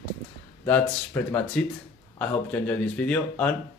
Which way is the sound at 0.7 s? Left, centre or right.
Centre.